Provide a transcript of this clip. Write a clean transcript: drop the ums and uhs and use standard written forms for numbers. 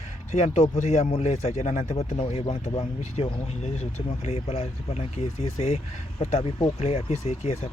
Jayanto bodhiyā mūle sakyānaṃ nandivaḍḍhano, evaṃ tvaṃ vijayo hohi jayassu jayamaṅgale, aparājitapallaṅke sīse paṭhavipokkhare, abhiseke